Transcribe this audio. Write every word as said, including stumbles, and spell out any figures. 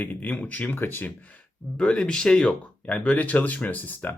Gideyim, uçayım, kaçayım. Böyle bir şey yok. Yani böyle çalışmıyor sistem.